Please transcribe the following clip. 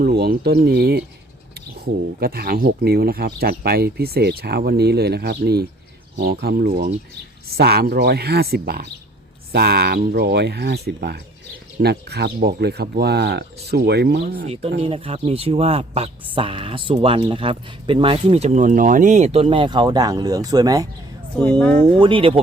หลวงต้นนี้ โอ้โหกระถาง 6 นิ้วนะครับ จัดไปพิเศษเช้าวันนี้เลยนะครับ นี่หอคำหลวง 350 บาท 350 บาท นะครับบอกเลยครับว่าสวยมากสีต้นนี้นะครับมีชื่อว่าปักษาสุวรรณนะครับ เป็นไม้ที่มีจำนวนน้อยนี่ต้นแม่เขาด่างเหลืองสวยไหม สวยมาก โอ้โหนี่เดี๋ยวผม